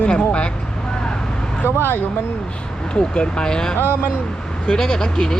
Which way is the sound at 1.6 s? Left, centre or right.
Left.